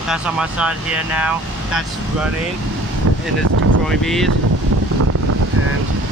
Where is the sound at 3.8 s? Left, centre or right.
Centre.